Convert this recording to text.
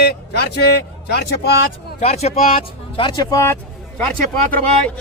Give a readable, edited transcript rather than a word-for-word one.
400, 405, 405, 405, 405 रुपये.